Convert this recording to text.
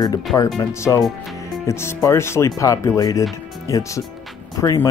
Department. So it's sparsely populated. It's pretty much